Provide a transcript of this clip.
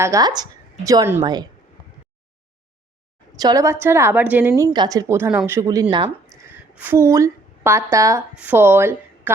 গাছ জন্মায়। চলো বাচ্চারা, আবার জেনে নিই গাছের প্রধান অংশগুলির নাম। ফুল, পাতা, ফল।